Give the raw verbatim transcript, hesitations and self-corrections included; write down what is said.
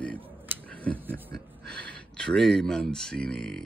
Trey Mancini.